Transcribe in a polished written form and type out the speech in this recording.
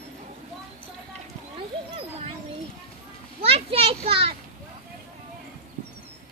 What Jacob?